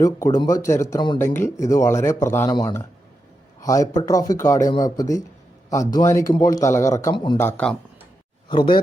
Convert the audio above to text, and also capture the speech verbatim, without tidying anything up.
ഒരു കുടുംബ ചരിത്രമുണ്ടെങ്കിൽ ഇത് വളരെ പ്രധാനമാണ്. ഹൈപ്പർട്രോഫിക് കാർഡിയോമയോപ്പതി അധ്വാനിക്കുമ്പോൾ തലകറക്കം ഉണ്ടാക്കാം. ഹൃദയ.